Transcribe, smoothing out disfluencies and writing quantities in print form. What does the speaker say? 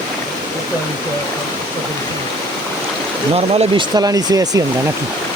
নর্মালে 20 তলা নিচে আছি আমরা নাকি?